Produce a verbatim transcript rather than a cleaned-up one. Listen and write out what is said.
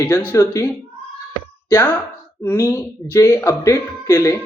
Agency होती, त्यांनी जे अपडेट केले.